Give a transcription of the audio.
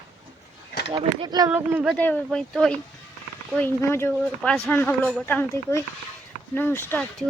આપણે કેટલા બ્લોગમાં બતાવ્યું, પણ તોય કોઈ ન જોવું પાછળના બ્લોગ. અટાણથી કોઈ નવું સ્ટાર્ટ થયું.